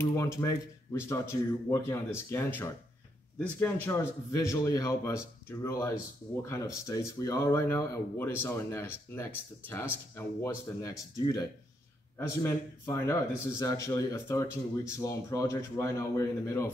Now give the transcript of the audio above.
We want to make, we start to working on this Gantt chart. This Gantt chart visually help us to realize what kind of states we are right now and what is our next task and what's the next due date. As you may find out, this is actually a 13 weeks long project. Right now we're in the middle of